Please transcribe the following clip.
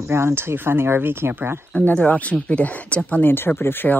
Until you find the RV campground. Another option would be to jump on the interpretive trail.